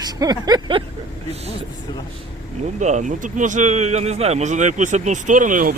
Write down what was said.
Відпустися, да? Ну да, ну тут може, я не знаю, може, на якусь одну сторону його.